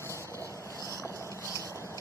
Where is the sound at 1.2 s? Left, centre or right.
Left.